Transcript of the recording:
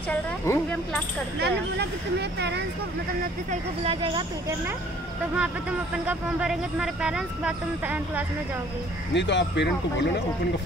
चल रहा है, फिर भी हम क्लास करते हैं। मैंने बोला कि तुम्हें पेरेंट्स को मतलब 29 तारीख को बुलाया जाएगा पीटीएम में, तो वहाँ पे तुम ओपन का फॉर्म भरेंगे, तुम्हारे पेरेंट्स के बाद तुम 10th class में जाओगे। नहीं तो आप पेरेंट को बोलो ना ओपन का।